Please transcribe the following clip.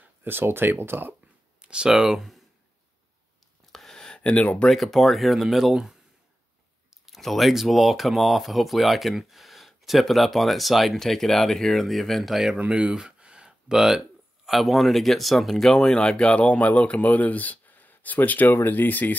This whole tabletop. So, and it'll break apart here in the middle. The legs will all come off. Hopefully I can tip it up on its side and take it out of here in the event I ever move. But I wanted to get something going. I've got all my locomotives switched over to DC.